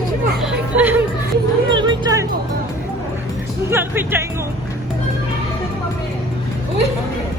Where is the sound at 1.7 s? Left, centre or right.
Centre.